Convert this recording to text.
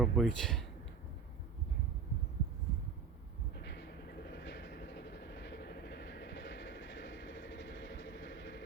Робить.